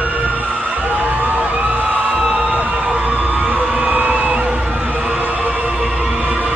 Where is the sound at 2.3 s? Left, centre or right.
Right.